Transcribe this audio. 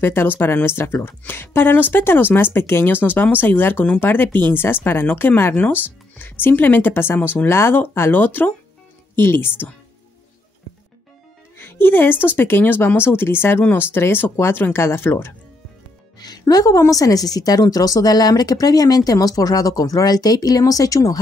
Pétalos para nuestra flor. Para los pétalos más pequeños nos vamos a ayudar con un par de pinzas para no quemarnos. Simplemente pasamos un lado al otro y listo. Y de estos pequeños vamos a utilizar unos 3 o 4 en cada flor. Luego vamos a necesitar un trozo de alambre que previamente hemos forrado con floral tape y le hemos hecho un